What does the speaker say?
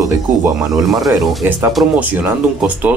De Cuba, Manuel Marrero, está promocionando un costoso